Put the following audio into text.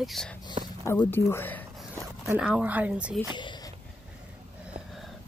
I would do an hour hide and seek.